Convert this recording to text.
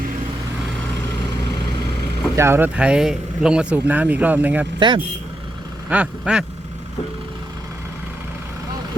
จะเอารถไถลงมาสูบน้ำอีกรอบหนึงครับแซม อ่ะ มา